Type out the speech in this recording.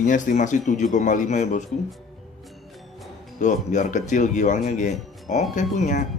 Ini estimasi 7,5 ya bosku. Tuh, biar kecil giwangnya G. Oke, punya.